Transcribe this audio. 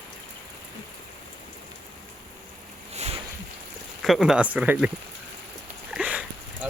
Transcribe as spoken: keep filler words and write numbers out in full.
काऊन हसू राहिले?